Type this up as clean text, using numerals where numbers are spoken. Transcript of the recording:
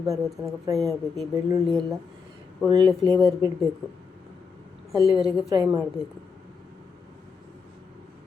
ಬರುವ ತನಕ ಫ್ರೈ ಆಗಬೇಕು. ಈ ಬೆಳ್ಳುಳ್ಳಿ ಎಲ್ಲ ಒಳ್ಳೆ ಫ್ಲೇವರ್ ಬಿಡಬೇಕು, ಅಲ್ಲಿವರೆಗೆ ಫ್ರೈ ಮಾಡಬೇಕು.